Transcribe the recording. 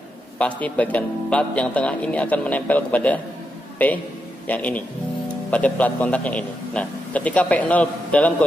Pasti bagian plat yang tengah ini akan menempel kepada P yang ini, pada plat kontak yang ini. Nah, ketika P0 dalam